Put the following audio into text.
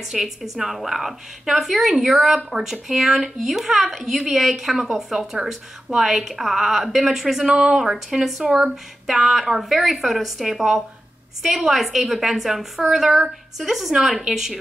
States is not allowed. Now, if you're in Europe or Japan, you have UVA chemical filters like bemotrizinol or Tinosorb that are very photostable, stabilize avobenzone further. So this is not an issue.